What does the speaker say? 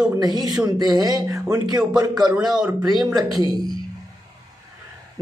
लोग नहीं सुनते हैं उनके ऊपर करुणा और प्रेम रखें।